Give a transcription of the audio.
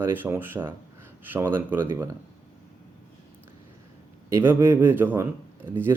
এই সমস্যা সমাধান করে দিবে না। এভাবে যখন নিজের